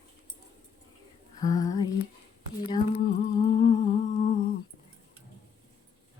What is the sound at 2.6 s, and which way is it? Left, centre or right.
Humming, centre.